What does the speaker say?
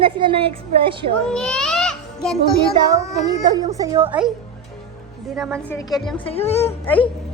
Na sila ng expression. Bungi! Ganito Bungi daw yung sa'yo. Ay, hindi naman circle yung sa'yo eh. Ay.